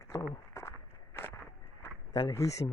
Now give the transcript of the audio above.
Todo. Está lejísimo.